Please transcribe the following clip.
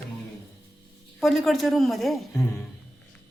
पलीकडच्या रूममध्ये. हम्म.